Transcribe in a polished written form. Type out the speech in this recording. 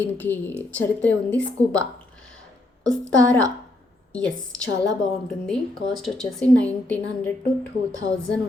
దీనికి చరిత్ర ఉంది. స్కూబా ఉస్తారా, ఎస్, చాలా బాగుంటుంది. కాస్ట్ వచ్చేసి 1900 to 2000.